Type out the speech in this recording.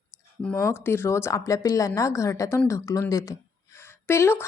मग ती रोज आपल्या पिल्लांना घरट्यातून ढकलून देते. पिल्लू.